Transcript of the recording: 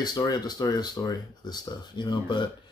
Story after story after story of this stuff, you know, but.